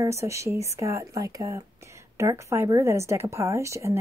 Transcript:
So she's got like a dark fiber that is decoupaged, and